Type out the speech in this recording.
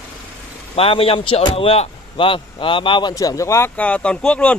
35 triệu đồng ạ. Vâng, bao vận chuyển cho các bác toàn quốc luôn.